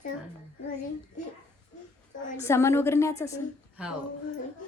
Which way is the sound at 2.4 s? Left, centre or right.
Centre.